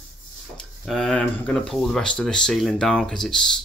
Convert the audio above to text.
I'm going to pull the rest of this ceiling down because it's